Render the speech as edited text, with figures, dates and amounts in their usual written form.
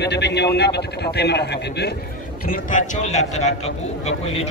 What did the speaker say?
በመደበኛውና በተከታታይ መርሃ ግብር ትምህርታቸውን ላጠናቀቁ በኮሌጁ።